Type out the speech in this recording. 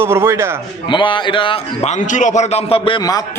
পড়বো এটা? মামা, এটা ভাঙচুর অফারের দাম থাকবে মাত্র।